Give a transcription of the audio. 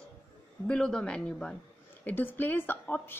below the menu bar. It displays the options.